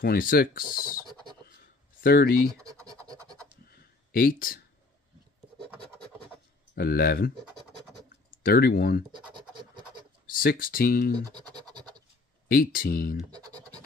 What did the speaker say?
26, 30, 8, 11, 31, 16, 18,